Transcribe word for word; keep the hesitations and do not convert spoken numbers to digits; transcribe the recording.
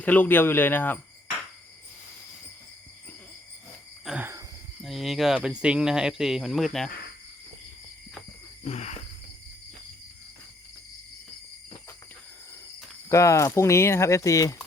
แค่ลูกเดียวอยู่เลยนะครับ อันนี้ก็เป็นซิงค์นะฮะ FC มันมืดนะ ก็พรุ่งนี้นะครับ FC.